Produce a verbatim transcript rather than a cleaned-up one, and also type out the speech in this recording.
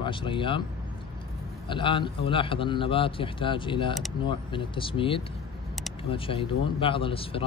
عشر أيام. الآن ألاحظ أن النبات يحتاج إلى نوع من التسميد كما تشاهدون، بعض الاصفرار.